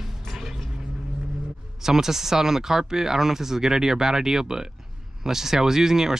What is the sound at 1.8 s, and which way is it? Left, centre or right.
Speech, centre.